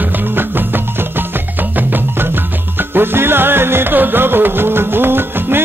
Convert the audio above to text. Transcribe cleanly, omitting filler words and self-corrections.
Kò sí lára ẹni tó sọ́kò òfurufú ní.